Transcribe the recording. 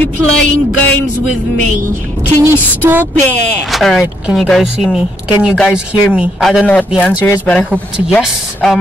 You playing games with me? Can you stop it? Alright, can you guys see me? Can you guys hear me? I don't know what the answer is, but I hope it's a yes.